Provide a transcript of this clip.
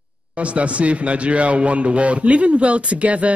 Just as if Nigeria won the world. Living well together.